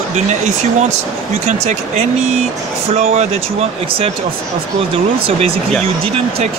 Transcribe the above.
If you want, you can take any flower that you want, except of course the rules. So basically, you didn't take.